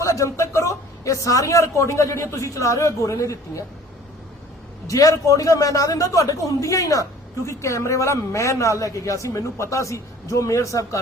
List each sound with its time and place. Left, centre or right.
0.0 s a man's voice: left
4.9 s a man's voice: left